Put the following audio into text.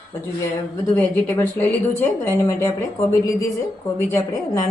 બધું વેજીટેબલ્સ લઈ લીધું છે. તો એની માટે આપણે કોબીજ લીધી છે. કોબીજ આપણે નાના.